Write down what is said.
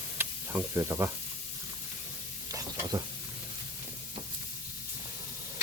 상추에다가 탁 싸서.